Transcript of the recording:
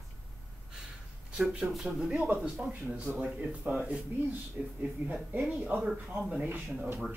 So the deal about this function is that, like, if you had any other combination of